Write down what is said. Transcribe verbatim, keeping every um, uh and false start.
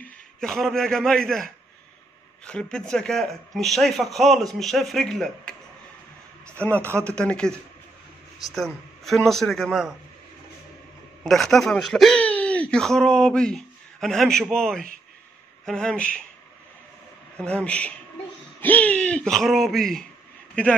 يا خرابي يا جماعة، إيه ده؟ يخرب بيت ذكائك، مش شايفك خالص، مش شايف رجلك. استنى اتخض تاني كده، استنى. فين ناصر يا جماعة؟ ده اختفى، مش لا. يا خرابي، أنا همشي، باي، أنا همشي، أنا همشي. يا خرابي، إيه ده؟